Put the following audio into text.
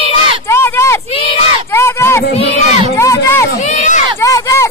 జై జై జై జై జై జై.